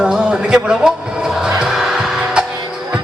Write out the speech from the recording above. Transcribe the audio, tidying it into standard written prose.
이게 뭐라고?